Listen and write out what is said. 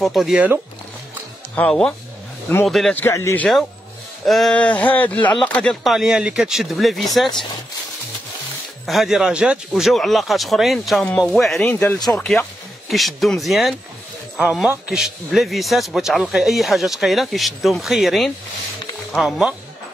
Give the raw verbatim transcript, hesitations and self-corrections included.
الفوطو ديالو، ها هو الموديلات كاع اللي جاو. آه هاد العلاقة ديال الطاليان اللي كتشد بلا فيسات، هادي راه جات، وجاو علاقات اخرين حتى هما واعرين ديال تركيا كيشدوا مزيان، ها هما كيشد بلا فيسات، بغيت تعلقي اي حاجة ثقيلة كيشدوا مخيرين، ها هما.